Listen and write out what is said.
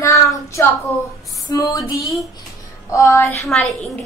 Choco smoothie और हमारे।